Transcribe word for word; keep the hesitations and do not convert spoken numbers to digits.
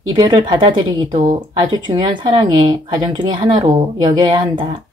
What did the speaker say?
이별을 받아들이기도 아주 중요한 사랑의 과정 중의 하나로 여겨야 한다.